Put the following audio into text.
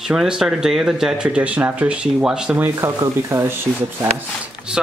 She wanted to start a Day of the Dead tradition after she watched the movie Coco because she's obsessed. So